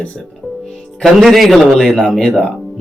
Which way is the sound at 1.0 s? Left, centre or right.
Centre.